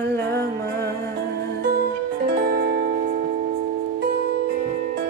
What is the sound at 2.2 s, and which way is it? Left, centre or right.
Music, right.